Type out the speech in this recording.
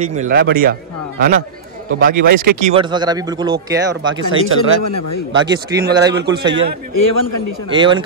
ठीक मिल रहा है, बढ़िया। है ना। तो बाकी भाई इसके कीवर्ड्स वगैरह भी बिल्कुल ओके है और बाकी सही चल रहा है। A1 है भाई। बाकी स्क्रीन वगैरह भी बिल्कुल सही है। A1 condition. A1।